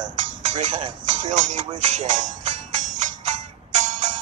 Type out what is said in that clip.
Fill me with shame.